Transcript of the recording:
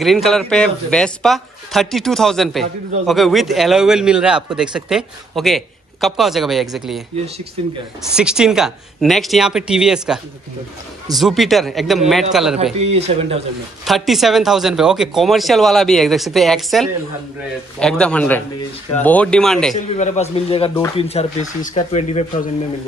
Green colour पे Vespa 32,000 पे। Okay, with alloy wheel मिल रहा है आपको, देख सकते हैं। ओके, कब का हो जाएगा भैया एग्जैक्टली ये? ये 16 का है। 16 का। नेक्स्ट यहाँ पे TVS का जुपिटर एकदम मैट कलर पे 37,000 में। 37,000 पे। ओके, कॉमर्शियल वाला भी है, देख सकते हैं। एक्सेल एकदम 100, बहुत डिमांड है। एक्सेल भी मेरे पास मिल जाएगा 2 3 4 पीस, इसका 25,000 में मिल।